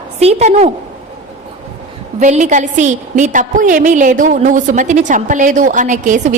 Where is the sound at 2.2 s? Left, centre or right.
Right.